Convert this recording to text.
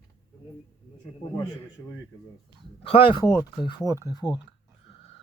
Щоб побачили чоловіка зараз. Хай фоткай, фоткай, фоткай.